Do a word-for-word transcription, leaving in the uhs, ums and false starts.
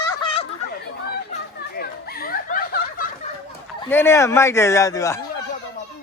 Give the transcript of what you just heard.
နည်းနည်းမိုက်တယ်ဗျာသူက။